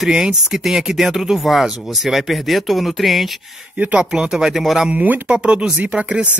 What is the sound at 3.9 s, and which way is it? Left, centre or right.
Speech, right.